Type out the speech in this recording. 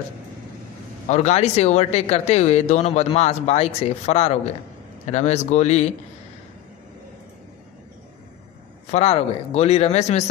और गाड़ी से ओवरटेक करते हुए दोनों बदमाश बाइक से फरार हो गए। रमेश गोली फरार हो गए। गोली रमेश मिश्रा।